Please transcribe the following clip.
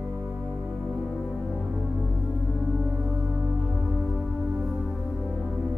(no speech)